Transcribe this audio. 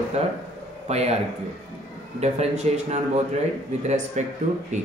Third pi r cube. Differentiation on both sides with respect to t.